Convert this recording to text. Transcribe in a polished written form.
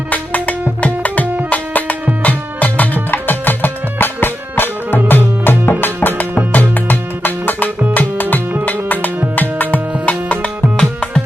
(no speech)